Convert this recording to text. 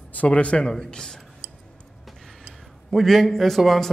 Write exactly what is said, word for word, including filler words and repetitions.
Sobre seno de x. Muy bien, eso vamos a